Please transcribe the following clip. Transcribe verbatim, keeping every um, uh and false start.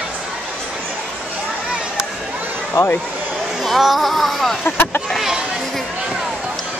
Hi. Oh.